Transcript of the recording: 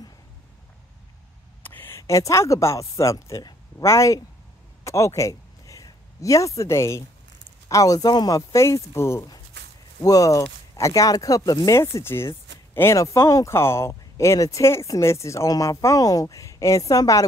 And talk about something, right? Okay. Yesterday, I was on my Facebook. Well, I got a couple of messages and a phone call and a text message on my phone, and somebody